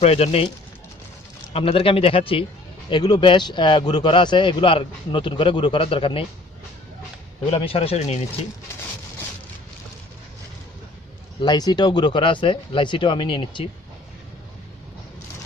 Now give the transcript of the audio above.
প্রয়োজন নেই। আপনাদেরকে আমি দেখাচ্ছি, এগুলো বেশ গুঁড়ো করা আছে, এগুলো আর নতুন করে গুঁড়ো করার দরকার নেই, এগুলো আমি সরাসরি নিয়ে নিচ্ছি। লাইসিটাও গুঁড়ো করা আছে, লাইসিটাও আমি নিয়ে নিচ্ছি।